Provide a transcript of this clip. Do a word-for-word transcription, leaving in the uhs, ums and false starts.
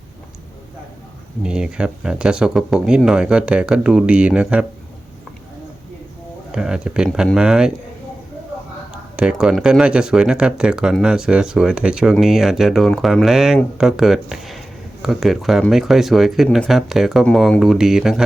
นี่ครับอาจจะสกปรกนิดหน่อยก็แต่ก็ดูดีนะครับ ก็อาจจะเป็นพันไม้ แต่ก่อนก็น่าจะสวยนะครับ แต่ก่อนน่าเสือสวย แต่ช่วงนี้อาจจะโดนความแรงก็เกิด ก็เกิดความไม่ค่อยสวยขึ้นนะครับ แต่ก็มองดูดีนะครับ